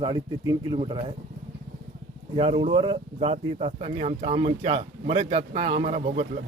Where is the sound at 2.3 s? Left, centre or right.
Right.